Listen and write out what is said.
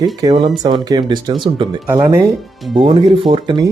కేవలం 7 km distance ఉంటుంది. అలానే భువనగిరి ఫోర్ట్ ని